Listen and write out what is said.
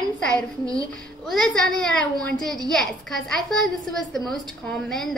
Side of me. Was that something that I wanted? Yes, because I feel like this was the most common.